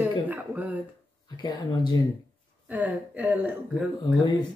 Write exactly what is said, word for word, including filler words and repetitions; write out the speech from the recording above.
Heard that word. I can't imagine. Uh, a little group. A leaf.